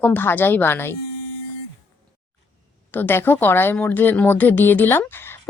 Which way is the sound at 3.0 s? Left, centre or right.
Left.